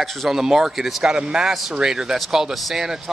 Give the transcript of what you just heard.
On the market. It's got a macerator that's called a Saniton.